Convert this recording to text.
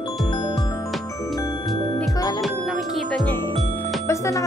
Hindi ko alam kung nakikita niya eh. Basta.